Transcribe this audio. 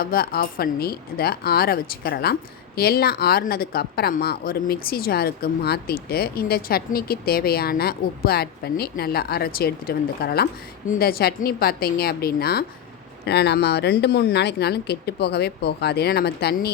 ஸ்டவ்வை ஆஃப் பண்ணி இதை ஆற வச்சுக்கிறலாம். எல்லாம் ஆறுனதுக்கு அப்புறமா ஒரு மிக்சி ஜாருக்கு மாற்றிட்டு இந்த சட்னிக்கு தேவையான உப்பு ஆட் பண்ணி நல்லா அரைச்சி எடுத்துகிட்டு வந்துக்கிறலாம். இந்த சட்னி பார்த்தீங்க அப்படின்னா நம்ம 2-3 நாளைக்குனாலும் கெட்டு போகவே போகாது. ஏன்னா நம்ம தண்ணி.